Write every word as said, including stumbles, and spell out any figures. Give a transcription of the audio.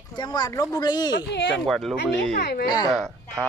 จังหวัดลพบุรี จังหวัดลพบุรีแล้วก็